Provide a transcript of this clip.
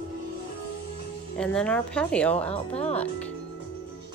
And then our patio out back.